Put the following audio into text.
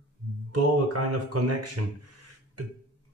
Boa kind of connection. But